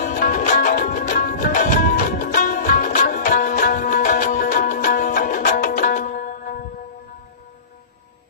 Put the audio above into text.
(no speech)